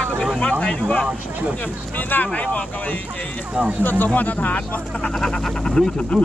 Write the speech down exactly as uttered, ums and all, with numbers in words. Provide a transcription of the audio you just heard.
There are nine large churches, มีหน้าไหนบอกกับไอ้ไอ้ thousand ต้นสมมาตรฐานวะ Greater.